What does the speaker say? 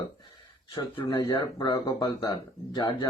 শত্রু নাই যার, পোড়া কপাল তার। যার যার।